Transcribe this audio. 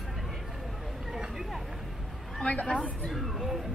Oh mein Gott, das ist.